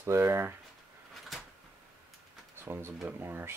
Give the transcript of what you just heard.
There. This one's a bit more